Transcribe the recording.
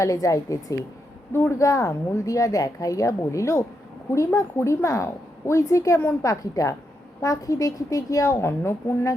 যাইতেছে। দুর্গা আঙুল দিয়া দেখাইয়া বলিল, খুড়িমা খুড়িমা, ওই যে কেমন পাখিটা। পাখি দেখিতে গিয়া অন্নপূর্ণা।